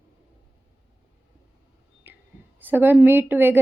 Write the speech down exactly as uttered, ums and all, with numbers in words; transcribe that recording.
सगळं मीठ वगैरे.